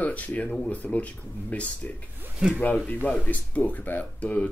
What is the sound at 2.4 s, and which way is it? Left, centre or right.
Speech, centre.